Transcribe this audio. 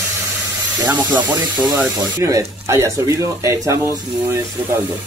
Dejamos que evapore todo el alcohol. Una vez haya absorbido, echamos nuestro caldo.